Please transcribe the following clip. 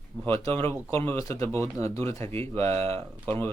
হয়তো আমরা কর্মব্যস্ততা বহুত দূরে থাকি বা কর্ম।